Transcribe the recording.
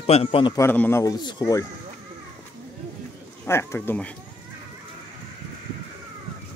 Певно, повернемо на вулицю Сухової. А я так думаю.